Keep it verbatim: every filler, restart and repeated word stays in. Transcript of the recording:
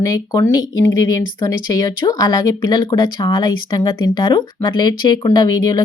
కొన్ని ఇంగ్రీడియంట్స్తోనే చేయొచ్చు. అలాగే పిల్లలు కూడా చాలా ఇష్టంగా తింటారు. మరి లేట్ చేయకుండా వీడియోలో.